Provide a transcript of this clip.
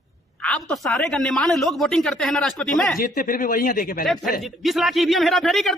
आप तो सारे गण्यमान्य लोग वोटिंग करते हैं ना राष्ट्रपति में। जीतते फिर भी वही है, देखे पहले। फिर 20 लाख ईवीएम हेरा फेरी करते।